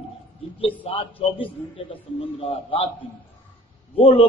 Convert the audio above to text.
जिनके साथ 24 घंटे का संबंध रहा, रात दिन, वो लोग।